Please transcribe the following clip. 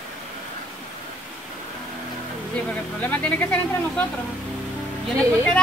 Sí, porque el problema tiene que ser entre nosotros. Yo no.